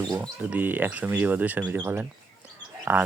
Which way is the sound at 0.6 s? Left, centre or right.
Right.